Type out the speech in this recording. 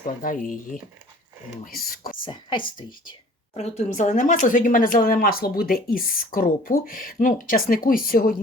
Складаю її в миску. Все, хай стоїть. Приготуємо зелене масло. Сьогодні у мене зелене масло буде із кропу. Ну, часнику сьогодні.